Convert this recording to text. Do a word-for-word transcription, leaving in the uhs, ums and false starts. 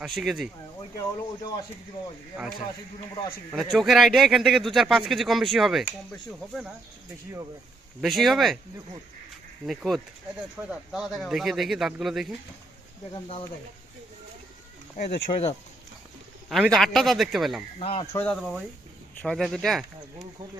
আশি কেজি। হ্যাঁ, ওইটা হলো, ওইটাও আশি কেজি বাবা। আচ্ছা। আশি, দু নম্বর আশি কেজি। মানে চোখের আইডিয়া এখান থেকে দু চার পাঁচ কেজি কম বেশি হবে। কম বেশি হবে না, বেশি হবে। বেশি হবে। নিখুঁত। নিখুঁত। এই দেখ, ছয় দাঁত, দাদা দেখা। দেখি দেখি দাঁতগুলো দেখি। দেখেন দাদা, দেখেন, এই তো ছয় দাঁত। আমি তো আটটা দাঁত দেখতে পেলাম। না, ছয় দাঁত বাবাই। ছয় দাঁত এটা। হ্যাঁ, গরু খুব।